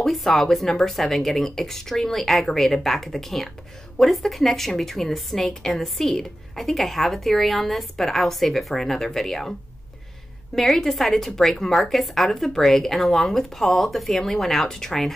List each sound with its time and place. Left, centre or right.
0.0 s a woman's voice: centre